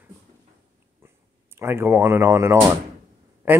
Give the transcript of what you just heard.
I go on and on and on. And